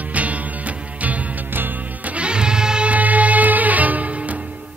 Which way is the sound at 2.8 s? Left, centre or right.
Right.